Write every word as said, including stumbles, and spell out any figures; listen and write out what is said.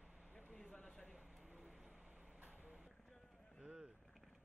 Yo kuyizana sharira. Eh.